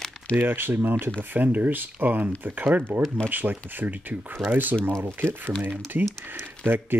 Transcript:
They actually mounted the fenders on the cardboard, much like the 32 Chrysler model kit from AMT. That